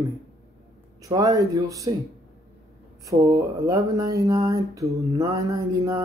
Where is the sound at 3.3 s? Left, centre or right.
Centre.